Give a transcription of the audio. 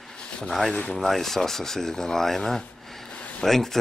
פון הייליגן בני יששכר זכותו יגן עלינו, ברענגט.